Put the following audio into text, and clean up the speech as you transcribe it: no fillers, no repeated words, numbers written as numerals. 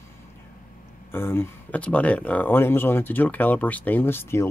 That's about it. On Amazon, digital caliper, stainless steel,